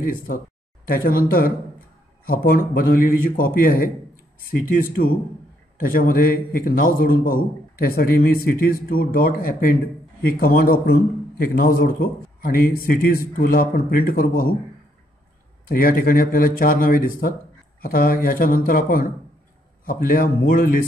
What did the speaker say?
दिसतात. त्याच्यानंतर आपण बनवलेली जी कॉपी आहे cities 2, त्याच्यामध्ये एक नाव जोडून पाहू. त्यासाठी मी cities2.append ही कमांड वापरून एक नाव जोडतो आणि cities 2ला आपण प्रिंट करू पाहू. तर या ठिकाणी आपल्याला 4 नावे दिसतात. आता याच्यानंतर आपण आपल्या मूळ लिस्ट.